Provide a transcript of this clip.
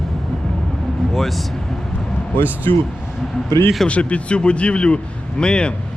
Ось цю, приїхавши під цю будівлю, ми.